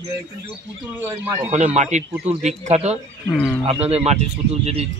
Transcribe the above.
ওখানে মাটির পুতুল বিখ্যাত। আপনাদের মাটির পুতুল যদি